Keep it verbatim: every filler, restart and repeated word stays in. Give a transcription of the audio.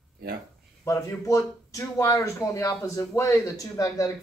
Yeah. But if you put two wires going the opposite way, the two magnetic